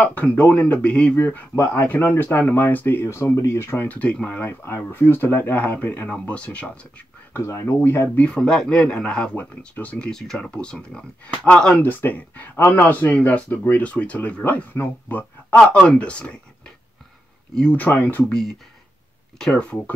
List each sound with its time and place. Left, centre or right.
0.0 s speech: centre
1.5 s speech: left
7.3 s speech: left
8.3 s speech: centre
11.8 s a man's voice: left
18.3 s speech: centre